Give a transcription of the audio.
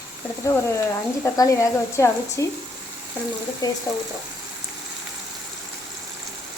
கிட்டத்தட்ட ஒரு 5 தக்காளி வேக வச்சு அவிச்சு நம்ம வந்து பேஸ்ட்டாக ஊற்றுறோம்.